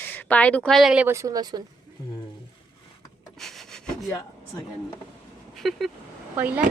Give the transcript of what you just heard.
पाय दुखायला लागले बसून बसून. या सगळ्यांनी. पहिला.